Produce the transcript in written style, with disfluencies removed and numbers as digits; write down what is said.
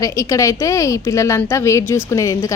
ఇక్కడైతే ఈ పిల్లలంతా వెయిట్ చూసుకునేది. ఎందుకంటే.